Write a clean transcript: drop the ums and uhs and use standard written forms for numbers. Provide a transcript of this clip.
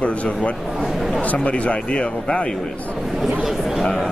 Of what somebody's idea of a value is.